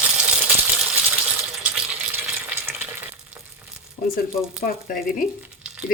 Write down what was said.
ಒಂದು ಸ್ವಲ್ಪ ಉಪ್ಪು ಹಾಕ್ತಾಯಿದ್ದೀನಿ.